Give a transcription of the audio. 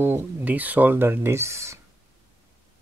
Desolder this.